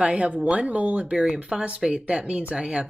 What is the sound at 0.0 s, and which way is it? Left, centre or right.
Speech, right.